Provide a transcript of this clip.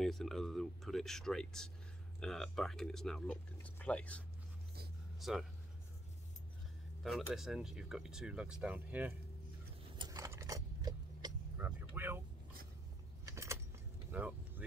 Anything other than put it straight back, and it's now locked into place. So down at this end, you've got your two lugs down here. Grab your wheel. Now